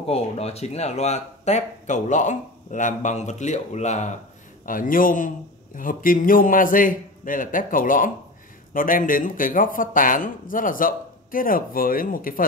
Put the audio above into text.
Cổ đó chính là loa tép cầu lõm làm bằng vật liệu là nhôm, hợp kim nhôm magie. Đây là tép cầu lõm. Nó đem đến một cái góc phát tán rất là rộng, kết hợp với một cái phần.